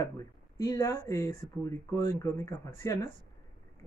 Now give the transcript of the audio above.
Y se publicó en Crónicas Marcianas.